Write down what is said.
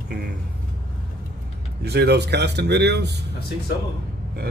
You see those casting videos? I've seen some of them.